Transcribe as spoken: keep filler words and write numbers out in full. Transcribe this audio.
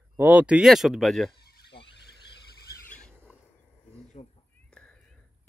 O, ty jesiot będzie. Tak. dziewięćdziesiątka.